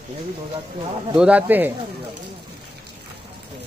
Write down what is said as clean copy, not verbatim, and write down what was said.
दो दांत पे है।